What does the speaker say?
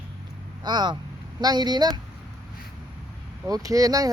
อ้าว นั่งดีๆนะ โอเค นั่ง